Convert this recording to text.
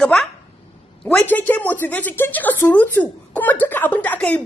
Gaba. Wai ke motivation, kin cika surutu, kuma duka abin da aka yi.